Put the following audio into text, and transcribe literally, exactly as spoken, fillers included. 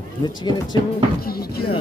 Nechiga nechi bu? Ikkiga ikki.